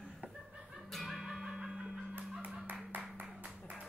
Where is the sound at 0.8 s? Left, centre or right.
Centre.